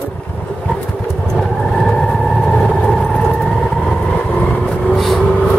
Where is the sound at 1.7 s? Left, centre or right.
Centre.